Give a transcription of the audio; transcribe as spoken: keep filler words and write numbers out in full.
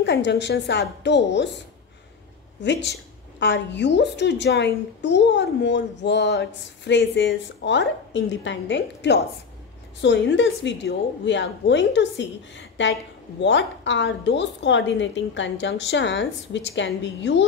Conjunctions are those which are used to join two or more words, phrases or independent clause. So in this video we are going to see that what are those coordinating conjunctions which can be used.